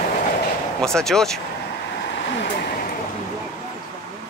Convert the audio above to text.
What's that, George?